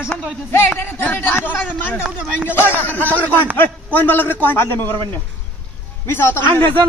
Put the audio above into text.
কোন ভালো করে কোন। পাগলামি করবেন না। মিছা কথা।